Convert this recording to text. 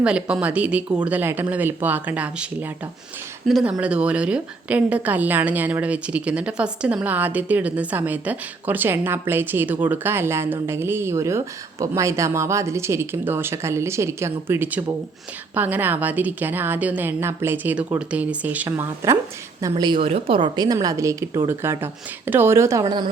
വലിപ്പം മതി, ഇതിൽ കൂടുതലായിട്ട് നമ്മൾ വലിപ്പം ആക്കേണ്ട ആവശ്യമില്ല കേട്ടോ. എന്നിട്ട് നമ്മളിതുപോലെ ഒരു 2 കല്ലാണ് ഞാനിവിടെ വെച്ചിരിക്കുന്നത്. ഫസ്റ്റ് നമ്മൾ ആദ്യത്തെ ഇടുന്ന സമയത്ത് കുറച്ച് എണ്ണ അപ്ലൈ ചെയ്ത് കൊടുക്കുക. അല്ല എന്നുണ്ടെങ്കിൽ ഈ ഒരു മൈദാമാവ് അതിൽ ശരിക്കും ദോശക്കല്ലിൽ ശരിക്കും അങ്ങ് പിടിച്ചു പോകും. അപ്പോൾ അങ്ങനെ ആവാതിരിക്കാൻ ആദ്യം ഒന്ന് എണ്ണ അപ്ലൈ ചെയ്ത് കൊടുത്തതിന് ശേഷം മാത്രം നമ്മൾ ഈ ഓരോ പൊറോട്ടയും നമ്മൾ അതിലേക്ക് ഇട്ട് കൊടുക്കുക കേട്ടോ. എന്നിട്ട് ഓരോ തവണ നമ്മൾ